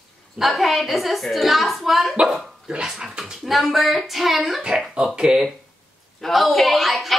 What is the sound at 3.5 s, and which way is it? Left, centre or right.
Speech, centre.